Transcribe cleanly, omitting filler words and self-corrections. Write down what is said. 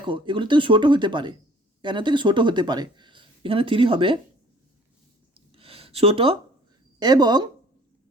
দেখো, এগুলো থেকে ছোটো হতে পারে, এখানে থেকে ছোটো হতে পারে, এখানে 3 হবে ছোট এবং।